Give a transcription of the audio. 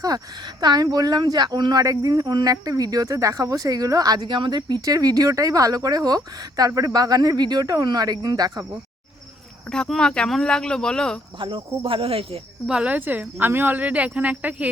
তো আমি বললাম যে অন্য আরেকদিন অন্য একটা ভিডিওতে দেখাবো সেইগুলো। আজকে আমাদের পিঠের ভিডিওটাই ভালো করে হোক, তারপরে বাগানের ভিডিওটা অন্য আরেকদিন দেখাবো। ঠাকুমা কেমন লাগলো বলো? ভালো, খুব ভালো হয়েছে। ভালো হয়েছে। আমি অলরেডি এখানে একটা খেয়ে।